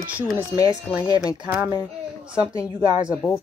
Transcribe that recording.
You and this masculine have in common, something you guys are both